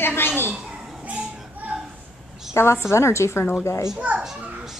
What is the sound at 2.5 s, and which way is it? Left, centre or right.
Speech, left.